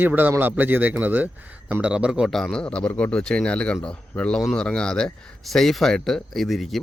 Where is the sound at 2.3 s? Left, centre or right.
Centre.